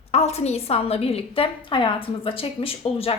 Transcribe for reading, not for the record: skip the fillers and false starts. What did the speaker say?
6 Nisan'la birlikte hayatınıza çekmiş olacak.